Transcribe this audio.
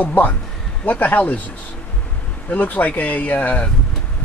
Bun. What the hell is this? It looks like a